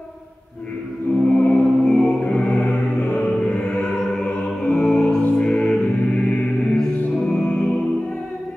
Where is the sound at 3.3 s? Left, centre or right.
Centre.